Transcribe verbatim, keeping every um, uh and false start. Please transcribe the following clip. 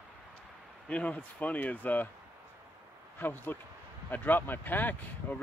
You know what's funny is uh, I was looking, I dropped my pack over.